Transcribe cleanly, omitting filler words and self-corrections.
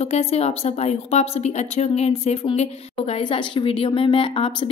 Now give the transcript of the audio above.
तो कैसे हो आप सब? I hope आप सभी अच्छे होंगे एंड सेफ होंगे। तो गाइस आज की वीडियो में मैं आप सभी